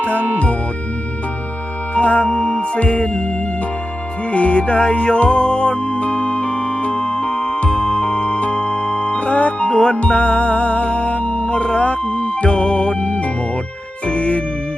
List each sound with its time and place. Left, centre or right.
2.0 s music: left
4.3 s music: left